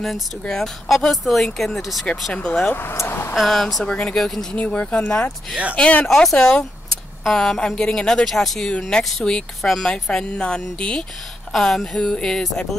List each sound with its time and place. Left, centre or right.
0.0 s speech: centre
2.3 s speech: centre
2.7 s speech: left
3.0 s a sound: left
3.3 s speech: centre
3.8 s speech: centre
4.6 s speech: centre
6.0 s speech: centre